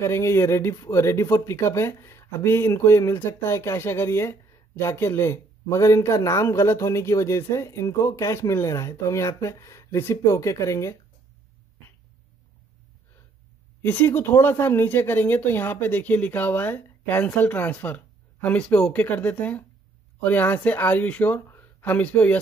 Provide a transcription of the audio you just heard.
करेंगे। ये ready for pickup है, अभी इनको ये मिल सकता है कैश अगर ये जाके लें, मगर इनका नाम गलत होने की वजह से इनको कैश मिल नहीं रहा है। तो हम यहाँ पे रिसिप्ट पे ओके करेंगे। इसी को थोड़ा सा हम नीचे करेंगे तो यहाँ पे देखिए लिखा हुआ है कैंसल ट्रांसफ़र, हम इस पर ओके कर देते हैं और यहाँ से are you sure, हम इस पर यस।